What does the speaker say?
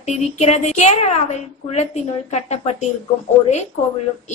இருக்கிறது. கேரளாவில் குளத்தினுள் கட்டப்பட்டிருக்கும் ஒரே கோவிலும்.